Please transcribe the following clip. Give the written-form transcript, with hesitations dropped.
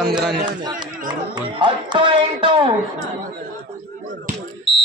10-8.